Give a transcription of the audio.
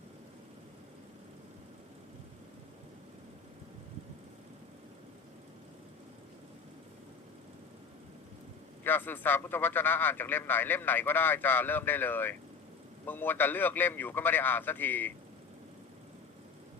อยากศึกษาพุทธวจนะอ่านจากเล่มไหนเล่มไหนก็ได้จะเริ่มได้เลย มึงมัวแต่เลือกเล่มอยู่ก็ไม่ได้อ่านสักที